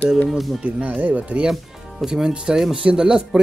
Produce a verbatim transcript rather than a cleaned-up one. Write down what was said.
Vemos, no tiene nada de batería. Próximamente estaremos haciendo las pruebas.